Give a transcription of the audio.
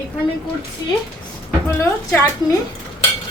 এখানে করছি হলো চাটনি।